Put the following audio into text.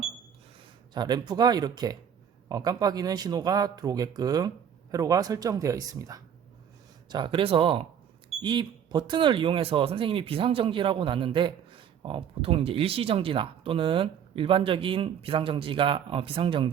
자, 램프가 이렇게 깜빡이는 신호가 들어오게끔 회로가 설정되어 있습니다. 자, 그래서 이 버튼을 이용해서 선생님이 비상정지라고 놨는데 보통 이제 일시정지나 또는 일반적인 비상정지.